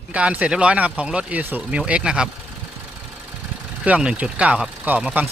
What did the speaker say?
การเสร็จเรียบร้อยนะครับของรถ Isuzu Mu X นะครับ เครื่อง 1.9 ครับ ก็มาฟัง